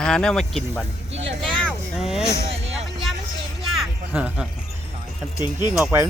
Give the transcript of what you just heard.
หาแนวมากินบัดนี้ กินแล้ว เอ๊ะ มันยากมันสีมันยาก คันจริงกิ้งออกไป